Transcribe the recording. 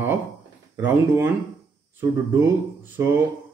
Of round 1 should do so.